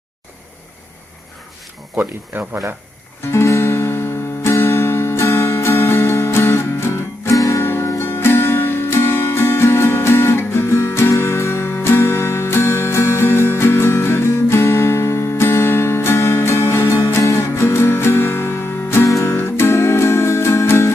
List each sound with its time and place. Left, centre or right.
2.0 s speech: right
3.3 s music: left
6.9 s music: left
7.6 s music: left